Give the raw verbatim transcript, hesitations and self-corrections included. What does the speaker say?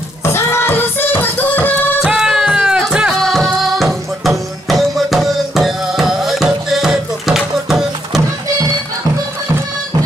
Cha, cha.